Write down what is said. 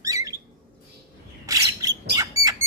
(no speech)